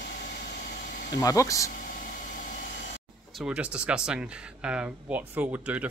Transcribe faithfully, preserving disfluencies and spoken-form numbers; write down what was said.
In my books. So we're just discussing uh, what Phil would do.